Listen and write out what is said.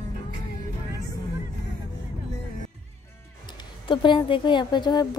तो फ्रेंड्स देखो यहाँ पे जो है।